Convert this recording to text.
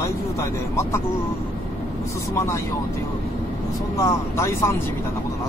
大渋滞で全く進まないよっていう、そんな大惨事みたいなことにな。